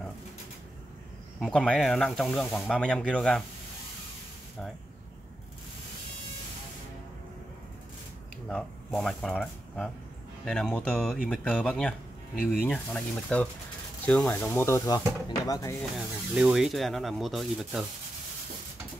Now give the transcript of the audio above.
Đó. Một con máy này nó nặng trọng lượng khoảng 35 kg. Đấy. Đó, bò mạch của nó đấy. Đó. Đây là motor inverter bác nhá. Lưu ý nhá, nó là inverter chứ không phải dòng motor thường. Nên các bác hãy lưu ý cho em nó là motor inverter.